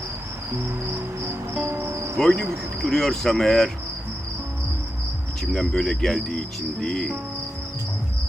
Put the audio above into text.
Boynu bükük duruyorsam eğer, içimden böyle geldiği için değil.